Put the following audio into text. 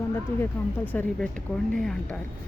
తీగ కంపల్సరీ పెట్టుకోండి అంటారు.